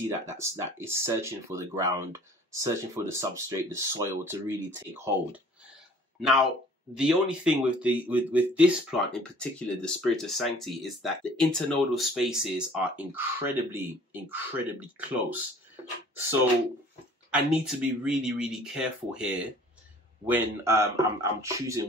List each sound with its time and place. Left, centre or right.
0.1 s speech: centre
7.0 s speech: centre
17.3 s speech: centre
20.2 s speech: centre